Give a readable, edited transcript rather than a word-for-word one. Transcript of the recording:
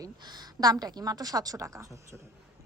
দামটা কি মাত্র 700 টাকা। 700 টাকা।